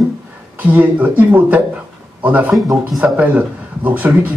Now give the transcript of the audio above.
qui est Imhotep en Afrique, donc qui s'appelle, donc celui qui